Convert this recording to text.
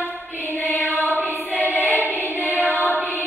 Pineo, pisele, pineo.